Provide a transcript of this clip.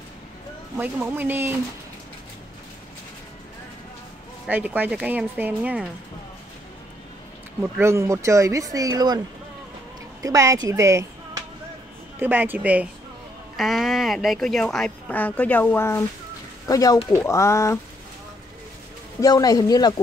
Mấy cái mẫu mini. Đây chị quay cho các em xem nhá. Một rừng một trời Bixi luôn. Thứ ba chị về. Thứ ba chị về. À đây có dâu ai à, có dâu của dâu này hình như là của.